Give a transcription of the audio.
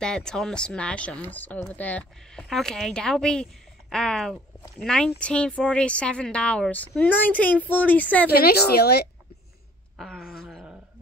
That Thomas Masham's over there. Okay, that'll be $1947. 1947. Can I steal it?